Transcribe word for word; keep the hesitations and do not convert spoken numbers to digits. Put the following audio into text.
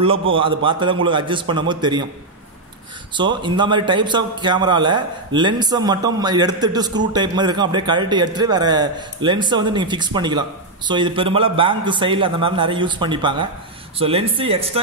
உள்ளே போகும். அது பார்த்தாலே உங்களுக்கு அட்ஜஸ்ட் பண்ணும்போது தெரியும். ஸோ இந்த மாதிரி டைப்ஸ் ஆஃப் கேமராவில் லென்ஸை மட்டும் எடுத்துட்டு ஸ்க்ரூ டைப் மாதிரி இருக்கும், அப்படியே கழட்டி எடுத்துட்டு வேறு லென்ஸை வந்து நீங்கள் ஃபிக்ஸ் பண்ணிக்கலாம். ஸோ இது பெரும்பாலும் பேங்க் சைடில் அந்த மாதிரி நிறைய யூஸ் பண்ணிப்பாங்க. So lens extra.